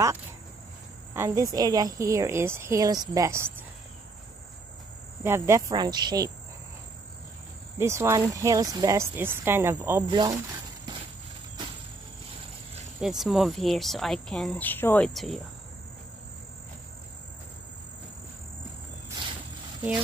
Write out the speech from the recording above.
Rock. And this area here is Hill's Best. They have different shape. This one, Hill's Best, is kind of oblong. Let's move here so I can show it to you. Here.